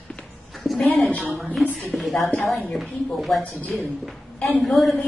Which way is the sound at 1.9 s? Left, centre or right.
Centre.